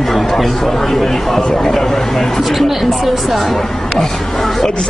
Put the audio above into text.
He's committing suicide. I just